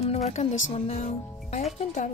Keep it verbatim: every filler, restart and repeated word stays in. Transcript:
I'm gonna work on this one now. I have been dabbling.